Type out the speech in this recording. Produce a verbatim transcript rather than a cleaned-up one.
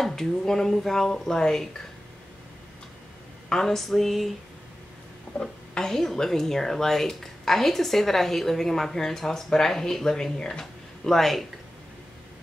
I do want to move out. Like, honestly, I hate living here. Like, I hate to say that I hate living in my parents' house, but I hate living here. Like,